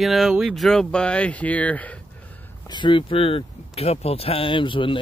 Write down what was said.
You know, we drove by here, Truper, a couple times when